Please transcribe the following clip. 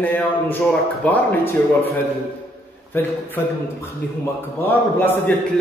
هنايا المجوره كبار، les tiroirs في هذا المطبخ اللي هما كبار. البلاصة ديال.